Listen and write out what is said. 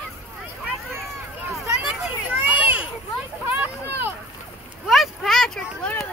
Where's Patrick? Where's Patrick? Literally.